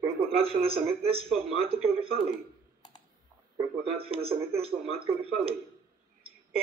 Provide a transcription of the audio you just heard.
Tem um contrato de financiamento nesse formato que eu lhe falei. Tem um contrato de financiamento nesse formato que eu lhe falei.